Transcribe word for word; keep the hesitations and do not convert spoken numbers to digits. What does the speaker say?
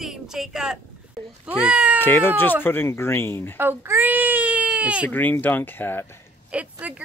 Jacob. Blue. Okay, Caleb just put in green. Oh, green. It's the green dunk hat. It's the